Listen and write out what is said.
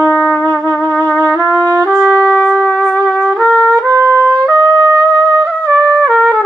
(no speech)